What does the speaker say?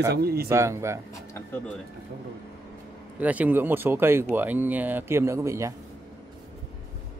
Giống như y. Vâng, vâng. Ăn khớp rồi đấy. Chúng ta chiêm ngưỡng một số cây của anh Kiêm nữa quý vị nhé.